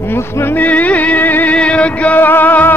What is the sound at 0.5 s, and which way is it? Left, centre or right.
Music, left.